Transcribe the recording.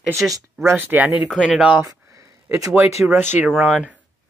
It's just rusty. I need to clean it off. It's way too rusty to run.